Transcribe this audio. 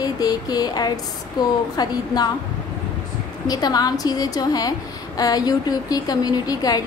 दे के एड्स को ख़रीदना, ये तमाम चीज़ें जो हैं यूट्यूब की कम्युनिटी गाइडलाइन।